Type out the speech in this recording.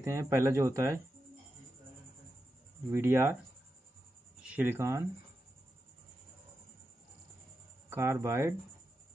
हैं। पहला जो होता है VDR silicon carbide.